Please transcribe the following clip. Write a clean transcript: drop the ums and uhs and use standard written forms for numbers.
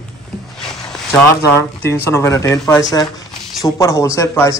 4390 retail price है, super wholesale price.